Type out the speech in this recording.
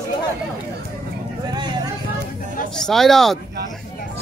Side out.